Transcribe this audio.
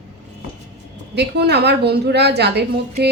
দেখুন আমার বন্ধুরা, যাদের মধ্যে